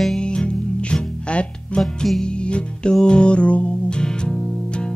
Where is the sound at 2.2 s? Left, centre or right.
Centre.